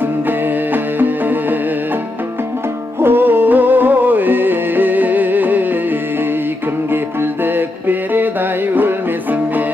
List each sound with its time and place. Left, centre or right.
0.9 s music: right
3.0 s music: right
7.4 s music: right